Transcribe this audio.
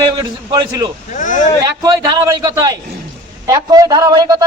পড়েছিল। একই ধারাবাহিকতায়।